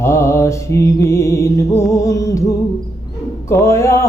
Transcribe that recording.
আসিবেন বন্ধু কয়া।